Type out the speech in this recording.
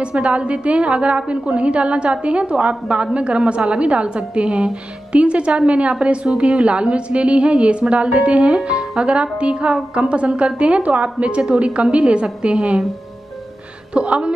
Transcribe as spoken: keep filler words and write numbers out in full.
इसमें डाल देते हैं। अगर आप इनको नहीं डालना चाहते हैं तो आप बाद में गरम मसाला भी डाल सकते हैं। तीन से चार मैंने यहाँ पर सूखी हुई लाल मिर्च ले ली है, ये इसमें डाल देते हैं। अगर आप तीखा कम पसंद करते हैं तो आप मिर्चें थोड़ी कम भी ले सकते हैं। तो अब हम